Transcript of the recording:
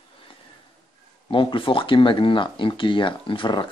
Donc الفوق كما قلنا يمكن ليا نفرق.